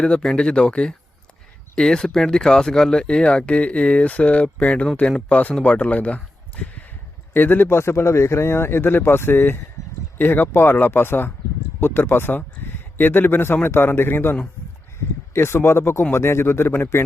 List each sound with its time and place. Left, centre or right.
0.0 s speech: centre
7.3 s speech: left
7.8 s speech: left
9.8 s a sound: left
10.2 s speech: left